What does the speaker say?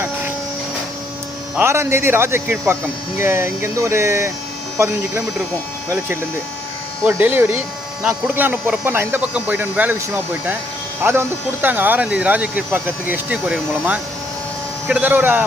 6ஆம் தேதி ராஜ கீழ்ப்பாக்கம், இங்கேருந்து ஒரு 15 கிலோமீட்டர் இருக்கும் வேளச்சேரிலேருந்து. ஒரு டெலிவரி நான் கொடுக்கலான்னு போகிறப்ப நான் இந்த பக்கம் போயிட்டேன், வேலை விஷயமா போயிட்டேன். அதை வந்து கொடுத்தாங்க 6ஆம் தேதி ராஜ கீழ்ப்பாக்கத்துக்கு எஸ்டி கொரியர் மூலமாக. கிட்டத்தட்ட ஒரு